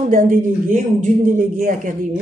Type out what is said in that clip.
D'un délégué ou d'une déléguée académique.